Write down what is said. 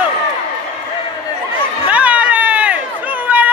¡Dale! ¡Súbelo!